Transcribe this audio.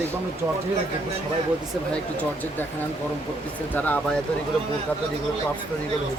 দেখবো আমরা জর্জেট দেখবো। সবাই বলতেছে ভাই একটু জর্জেট দেখান, আমি গরম করতেছে। যারা আবায়া তৈরি করে, বোরকা তৈরি করে, টপস তৈরি করে।